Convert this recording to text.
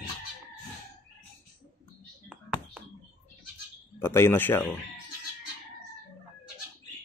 Patay na siya, oh.